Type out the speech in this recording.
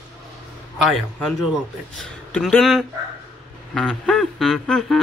By Alejandro Lopez. Dun dun.